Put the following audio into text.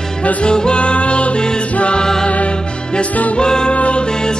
'Cause the world is right, yes, the world is.